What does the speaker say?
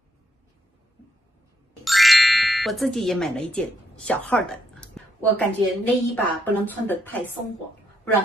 我自己也买了一件小号的，我感觉内衣吧不能穿得太松活，不然。